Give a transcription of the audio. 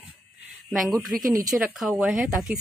Mango tree के नीचे रखा हुआ है ताकि।